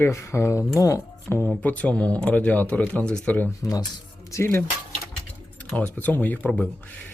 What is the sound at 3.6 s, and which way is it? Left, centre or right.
Speech, left.